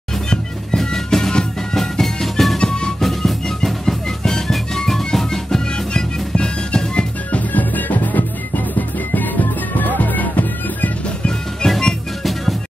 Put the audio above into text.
(no speech)